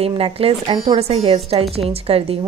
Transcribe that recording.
Same necklace and थोड़ा सा hair style change कर दी हूँ।